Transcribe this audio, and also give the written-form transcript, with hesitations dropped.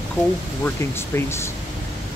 Co-working space.